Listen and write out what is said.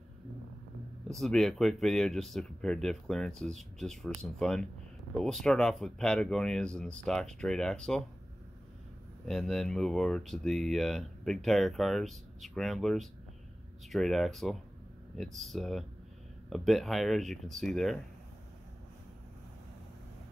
This will be a quick video just to compare diff clearances, just for some fun. But we'll start off with Patagonia's and the stock straight axle, and then move over to the big tire cars, Scramblers, straight axle. It's a bit higher, as you can see there.